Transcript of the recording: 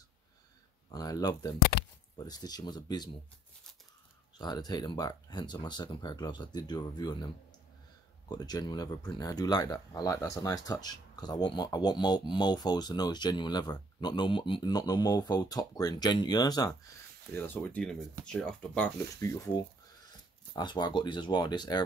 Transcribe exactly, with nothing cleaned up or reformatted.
And I love them, but the stitching was abysmal. So I had to take them back. Hence on my second pair of gloves, I did do a review on them. Got the genuine leather print there. I do like that. I like that. That's a nice touch because I want mo I want mo mofos to know it's genuine leather. Not no not no mofo top grain. Genuine. You understand? So yeah, that's what we're dealing with. Straight off the bat, looks beautiful. That's why I got these as well. This air.